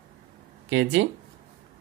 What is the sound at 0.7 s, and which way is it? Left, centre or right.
Speech, right.